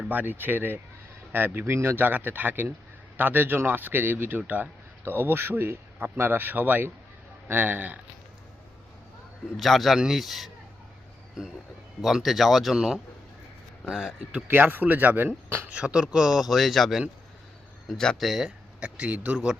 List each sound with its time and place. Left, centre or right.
0.1 s speech: right
9.6 s speech: centre
12.0 s speech: centre
14.4 s speech: right
15.7 s speech: centre
18.8 s speech: centre